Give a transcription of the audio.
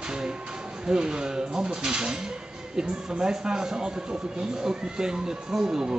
Heel handig in zijn. Van mij vragen ze altijd of ik dan ook meteen pro wil worden.